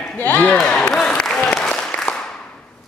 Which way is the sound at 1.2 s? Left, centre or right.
Centre.